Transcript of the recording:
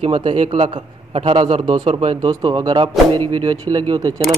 कीमत है 1,18,200 रुपये। दोस्तों, अगर आपको मेरी वीडियो अच्छी लगी हो तो चैनल।